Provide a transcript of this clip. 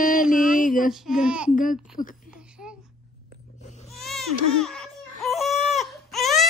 Ga, ga, ga.